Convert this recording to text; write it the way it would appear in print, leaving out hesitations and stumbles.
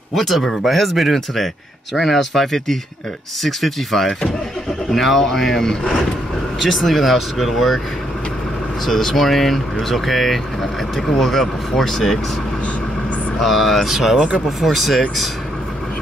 What's up, everybody? How's everybody doing today? So right now it's 5:50, 6:55. Now I am just leaving the house to go to work. So this morning it was okay. I think I woke up before 6. So I woke up before 6.